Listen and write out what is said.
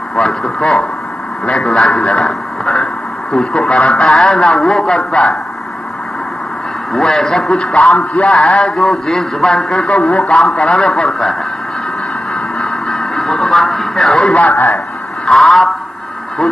और उसको तो नहीं तो लाठी लगा, तो उसको कराता है ना वो करता है। वो ऐसा कुछ काम किया है जो जेल सुपरिटेंडेंट को वो काम कराना पड़ता है। वो तो बात ठीक है, वही बात है। आप।